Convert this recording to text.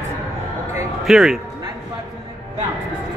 Okay. Period. 95% bounce.